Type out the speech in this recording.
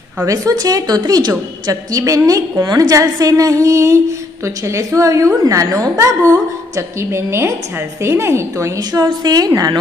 હવે શું છે? તો ત્રીજો, ચક્કીબેનને કોણ ઝાલશે નહીં? તો છેલ્લે શું આવ્યું? નાનો બાબુ ચક્કીબેનને ઝાલશે નહીં. તો અહીં શું આવશે? નાનો.